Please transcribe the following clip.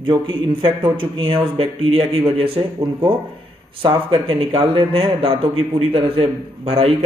जो कि इन्फेक्ट हो चुकी हैं उस बैक्टीरिया की वजह से, उनको साफ करके निकाल देते हैं, दांतों की पूरी तरह से भराई।